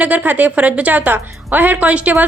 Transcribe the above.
ખાતે ફરજ બજાવતા હેડ કોન્સ્ટેબલ.